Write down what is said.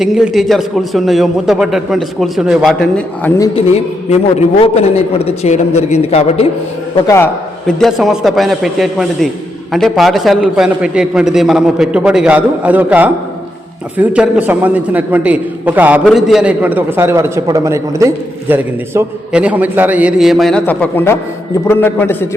Single teacher schools ఉన్నాయో, మూతపడ్డటువంటి schools ఉన్నాయో, వాటిని అన్నింటినీ మేము రిఓపెన్ అనేటువంటిది చేయడం జరిగింది. కాబట్టి ఒక విద్యా సంస్థ పైన పెట్టేటువంటిది, అంటే పాఠశాలల పైన పెట్టేటువంటిది మనము పెట్టుబడి కాదు, అది ఒక ఫ్యూచర్కు సంబంధించినటువంటి ఒక అభివృద్ధి అనేటువంటిది ఒకసారి వారు చెప్పడం అనేటువంటిది జరిగింది. సో ఎనీహౌ మిత్రులారా, ఏది ఏమైనా తప్పకుండా ఇప్పుడున్నటువంటి